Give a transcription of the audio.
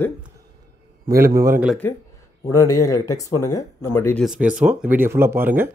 மேலும் விவரங்களுக்கு உடனடியாக எங்களுக்கு டெக்ஸ்ட் பண்ணுங்கள். நம்ம டீட்டெயில்ஸ் பேசுவோம். வீடியோ ஃபுல்லாக பாருங்கள்.